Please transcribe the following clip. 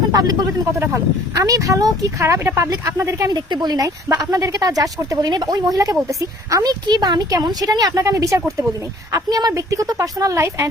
Public বলবে তুমি কতটা ভালো। আমি ভালো কি খারাপ এটা পাবলিক আপনাদেরকে আমি দেখতে বলি নাই, বা আপনাদেরকে তা জাজ করতে বলি নাই, বা ওই মহিলাকে বলতেছি আমি কি বা আমি কেমন সেটা নিয়ে আপনাকে আমি বিচার করতে বলি নাই। আপনি আমার ব্যক্তিগত personal life and